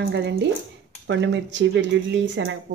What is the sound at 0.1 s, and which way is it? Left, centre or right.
Speech, right.